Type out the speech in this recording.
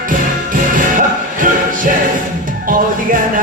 하나, 둘, 셋. 어디 가나.